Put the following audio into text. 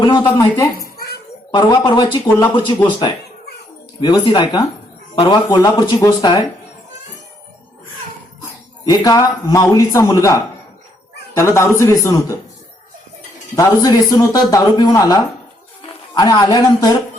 Problem होतात माहितीये? परवाची कोल्हापूरची गोष्ट आहे, व्यवस्थित आहे का? परवा कोल्हापूरची गोष्ट आहे. एका माऊलीचा मुलगा, त्याला दारूचं व्यसन होतं, दारूचं व्यसन होतं. दारू पिऊन आला आणि आल्यानंतर.